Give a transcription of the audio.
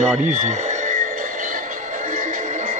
Not easy.